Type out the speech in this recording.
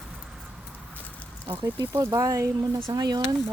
Okay people, bye muna sa ngayon.